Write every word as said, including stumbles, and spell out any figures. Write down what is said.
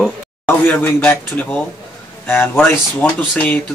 Now we are going back to Nepal, and what I want to say to